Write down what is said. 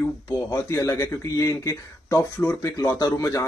बहुत ही अलग है, क्योंकि ये इनके टॉप फ्लोर पे एक लौता रूम है जहां।